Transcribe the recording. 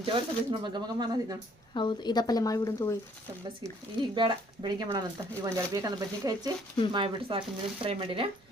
ಜೋರ್ ಸಬ್ಬಸಿಗೆ ನೋಡಿ, ಘಮ ಘಮ ಅನ್ನತೈತಿ ನೋಡಿ. ಹೌದು, ಇದ ಪಲ್ಯ ಮಾಡಿಬಿಡು ತಗೋ ಈಗ. ಸಬ್ಬಸಿಗೆ ಈಗ ಬೇಡ, ಬೆಳಿಗ್ಗೆ ಮಾಡೋಣಂತ. ಈಗ ಒಂದೆರಡು ಬೇಕಂದ್ರೆ ಬದ್ನಿಕಾಯಿ ಹೆಚ್ಚಿ ಮಾಡಿಬಿಟ್ಟು ಸಾಕು. ಮೀನು ಫ್ರೈ ಮಾಡಿದ್ರೆ.